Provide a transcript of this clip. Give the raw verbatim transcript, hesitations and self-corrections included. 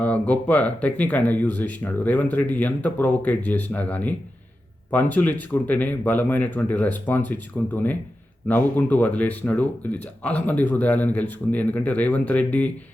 గొప్ప టెక్నిక్ ఆయన యూజ్ చేసినాడు. రేవంత్ రెడ్డి ఎంత ప్రొవోకేట్ చేసినా కానీ పంచులు ఇచ్చుకుంటేనే, బలమైనటువంటి రెస్పాన్స్ ఇచ్చుకుంటూనే నవ్వుకుంటూ వదిలేసినాడు. ఇది చాలామంది హృదయాలను గెలుచుకుంది. ఎందుకంటే రేవంత్ రెడ్డి.